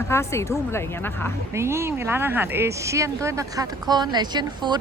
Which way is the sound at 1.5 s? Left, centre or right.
Centre.